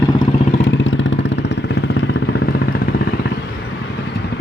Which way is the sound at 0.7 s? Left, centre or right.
Left.